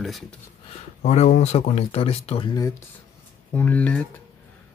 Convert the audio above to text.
Ahora vamos a conectar estos LEDs. Un LED.